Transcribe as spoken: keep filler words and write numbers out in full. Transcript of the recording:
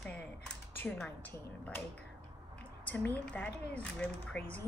Spent two nineteen. Like, to me, that is really crazy.